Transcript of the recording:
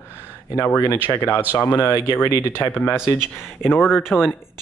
And now we're going to check it out. So I'm going to get ready to type a message. In order to